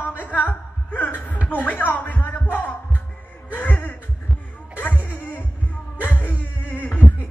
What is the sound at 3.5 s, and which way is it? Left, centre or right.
Chuckle, left.